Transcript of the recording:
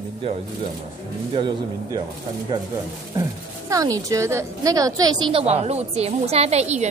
民调也是这样的，民调就是民调嘛，看一看这样。那你觉得那个最新的网络节目现在被议员？